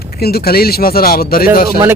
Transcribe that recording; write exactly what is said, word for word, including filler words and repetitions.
কিন্তু খালি ইলিশ মাছের আড়তদারি। মানে।